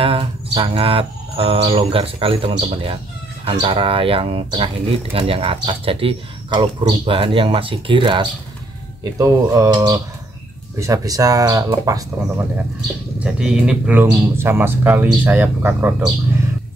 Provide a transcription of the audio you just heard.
Sangat longgar sekali teman-teman ya, antara yang tengah ini dengan yang atas. Jadi kalau burung bahan yang masih giras itu bisa-bisa lepas teman-teman ya. Jadi ini belum sama sekali saya buka kerodong.